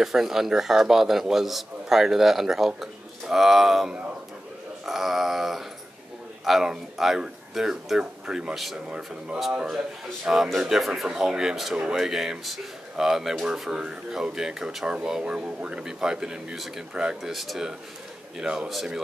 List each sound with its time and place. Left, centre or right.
0.0 s a man's voice: centre
10.2 s a man's voice: centre
16.9 s speech: centre
17.3 s a man's voice: centre